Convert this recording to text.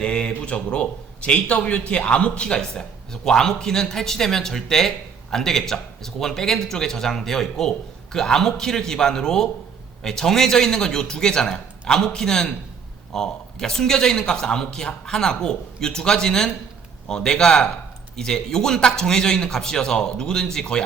내부적으로 JWT의 암호키가 있어요. 그래서 그 암호키는 탈취되면 절대 안 되겠죠. 그래서 그건 backend 쪽에 저장되어 있고 그 암호키를 기반으로 정해져 있는 건 요 두 개잖아요. 암호키는 그러니까 숨겨져 있는 값은 암호키 하나고 요 두 가지는 내가 이제 요건 딱 정해져 있는 값이어서 누구든지 거의.